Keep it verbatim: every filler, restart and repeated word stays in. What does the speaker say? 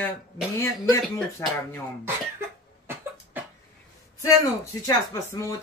Не, нет мусора в нем. Цену сейчас посмотрим.